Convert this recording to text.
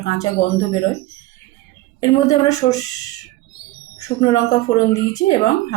কাঁচা গন্ধ বেরোয়। এর মধ্যে আমরা শুকনো লঙ্কা ফোড়ন দিয়েছি এবং।